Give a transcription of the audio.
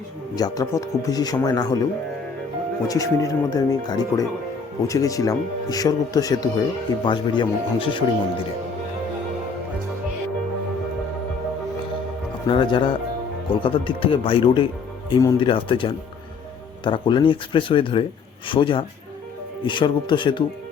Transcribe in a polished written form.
যাত্রাপথ খুব বেশি সময় না হলেও 25 মিনিটের মধ্যে আমি গাড়ি করে পৌঁছে গেছিলাম ঈশ্বরগুপ্ত সেতু হয়ে এই বাঁশবেড়িয়া হংসেশ্বরী মন্দিরে। আপনারা যারা কলকাতার দিক থেকে বাই রোডে এই মন্দিরে আসতে চান, তারা কল্যাণী এক্সপ্রেসওয়ে ধরে সোজা ঈশ্বরগুপ্ত সেতু।